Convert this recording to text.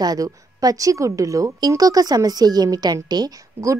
కాదు, పచ్చిగుడ్డులో ఇంకొక సమస్య ఏమిటంటే గుడ్డు.